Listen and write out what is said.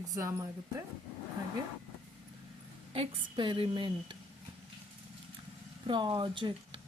Exam ಆಗುತ್ತೆ. ಹಾಗೆ experiment, project.